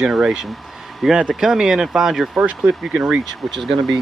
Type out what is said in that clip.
Generation. You're gonna have to come in and find your first clip you can reach, which is gonna be